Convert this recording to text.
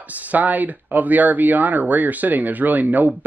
Side of the RV on or where you're sitting, there's really no